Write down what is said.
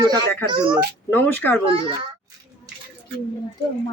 ভিডিওটা দেখার জন্য। নমস্কার বন্ধুরা।